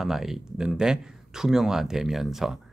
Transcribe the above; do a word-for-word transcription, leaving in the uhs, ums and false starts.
남아 있는데 투명화되면서.